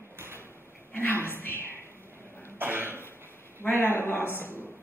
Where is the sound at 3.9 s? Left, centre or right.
Left.